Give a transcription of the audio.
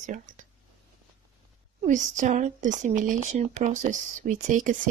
Result. We start the simulation process. We take a